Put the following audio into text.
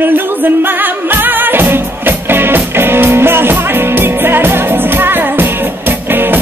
Losing my mind. My heart beats out of time.